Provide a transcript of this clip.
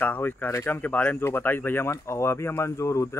का होइस कार्यक्रम के बारे में जो बताइस भैया मन। और अभी हमन जो रुद्रा।